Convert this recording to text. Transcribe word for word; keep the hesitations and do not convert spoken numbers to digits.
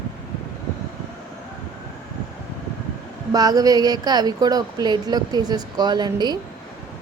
బాగా వేగాక అవి కూడా ఒక ప్లేట్లోకి తీసేసుకోవాలండి.